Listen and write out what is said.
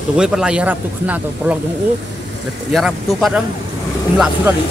To wei pat la ïarap tu khynnah to paralok jong u. Ïarap tu pat ong um lah shuh,